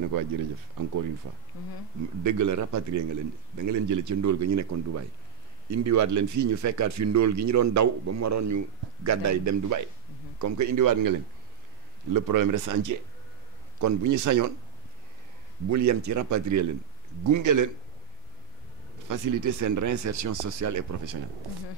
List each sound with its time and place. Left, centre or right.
0.1 s speech: right
2.2 s speech: right
15.7 s speech: right
19.0 s speech: right